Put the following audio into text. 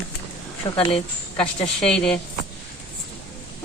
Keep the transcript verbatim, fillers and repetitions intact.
সকালে কাজটা সেরে।